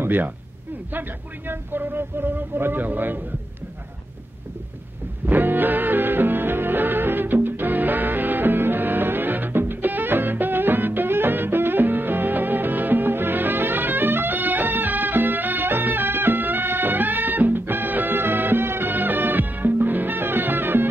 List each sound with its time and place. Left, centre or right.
0.0 s speech: right
1.5 s speech: right
5.2 s music: right